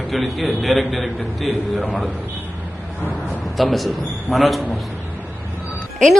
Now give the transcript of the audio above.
ಕೇಳಿದ್ಕೆ direct direct ಎತ್ತಿ ಈ ಥರ ಮಾಡಿದ್ರು. ತಮ್ಮ ಹೆಸರು? ಮನೋಜ್ ಕುಮಾರ್ ಸರ್. ಇನ್ನು.